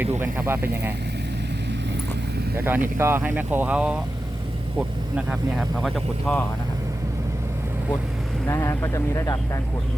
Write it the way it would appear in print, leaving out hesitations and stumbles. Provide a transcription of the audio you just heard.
ไปดูกันครับว่าเป็นยังไง เดี๋ยวตอนนี้ก็ให้แมคโครเขา ขุดนะครับเนี่ยครับเขาก็จะขุดท่อนะครับ ขุดนะฮะก็จะมีระดับการขุด